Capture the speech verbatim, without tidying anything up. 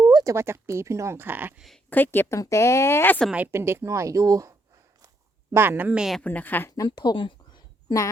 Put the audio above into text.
จะว่าจากปีพี่น้องค่ะ เคยเก็บตั้งแต่สมัยเป็นเด็กน้อยอยู่ บ้านน้ำแม่พุ่นนะคะ น้ำทง นา